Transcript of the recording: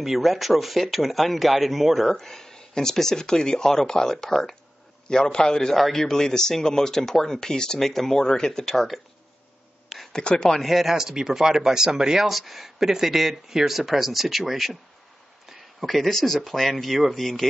Be retrofit to an unguided mortar, and specifically the autopilot part. The autopilot is arguably the single most important piece to make the mortar hit the target. The clip-on head has to be provided by somebody else, but if they did, here's the present situation. Okay, this is a plan view of the engagement.